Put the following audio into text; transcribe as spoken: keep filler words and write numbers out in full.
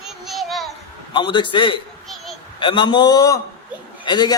মামু দেখছে? এ মামু, এদিকে।